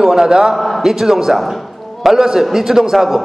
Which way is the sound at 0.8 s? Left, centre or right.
Centre.